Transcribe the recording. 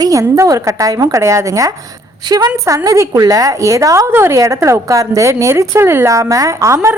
எந்த ஒரு கட்டாயமும் கிடையாதுங்க. சிவன் சன்னதிக்குள்ள ஏதாவது ஒரு இடத்துல உட்கார்ந்து நெரிச்சல் இல்லாம.